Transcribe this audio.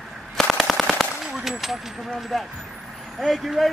We're gonna fucking come around the back. Hey, get ready.